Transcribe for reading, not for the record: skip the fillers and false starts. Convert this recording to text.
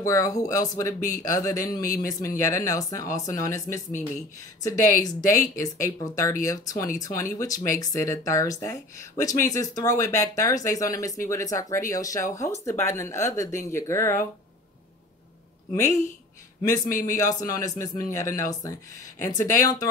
World, who else would it be other than me, Miss Minyetta Nelson, also known as Miss Mimi? Today's date is April 30th, 2020, which makes it a Thursday, which means it's Throw It Back Thursdays on the Miss Me With It Talk Radio Show, hosted by none other than your girl, me, Miss Mimi, also known as Miss Minyetta Nelson. And today on Throw